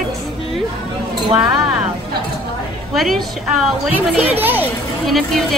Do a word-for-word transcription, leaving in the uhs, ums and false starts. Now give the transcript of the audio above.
Mm-hmm. Wow. What is uh what do you want to In a few days. In a few days.